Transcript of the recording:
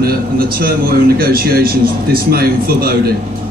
And the turmoil and negotiations, dismay and foreboding.